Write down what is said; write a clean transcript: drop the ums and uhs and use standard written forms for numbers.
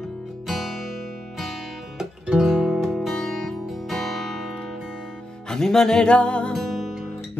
A mi manera.